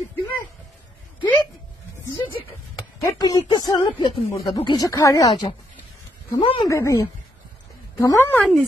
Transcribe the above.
Değil mi? Git. Sıcacık. Hep birlikte sarılıp yatın burada. Bu gece kar yağacak. Tamam mı bebeğim? Tamam mı anneciğim?